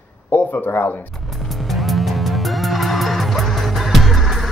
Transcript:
Oil filter housings.